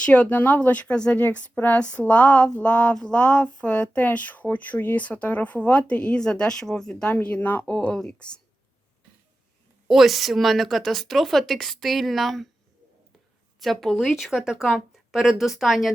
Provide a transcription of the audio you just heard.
Ще одна наволочка з AliExpress Love, Love, Love. Теж хочу її сфотографувати і задешево віддам її на OLX. Ось у мене катастрофа текстильна. Ця поличка така передостання.